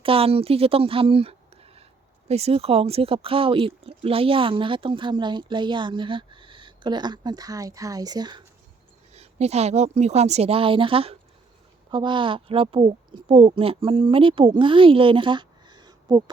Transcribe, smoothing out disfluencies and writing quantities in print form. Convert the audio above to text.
การที่จะต้องทำ ไปซื้อของซื้อกับข้าวอีกหลายอย่างนะคะ ต้องทำหลายหลายอย่างนะคะ ก็เลยอ่ะมันถ่ายถ่ายเสีย ไม่ถ่ายก็มีความเสียดายนะคะ เพราะว่าเราปลูกเนี่ยมันไม่ได้ปลูกง่ายเลยนะคะ ปลูก